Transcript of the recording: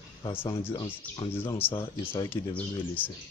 Parce qu'en disant ça, il savait qu'il devait me laisser.